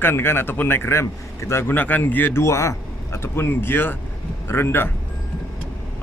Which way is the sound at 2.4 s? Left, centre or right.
Left.